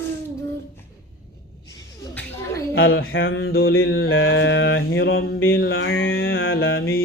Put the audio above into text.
আলহামদুলিল্লাহি রাব্বিল আলামিন।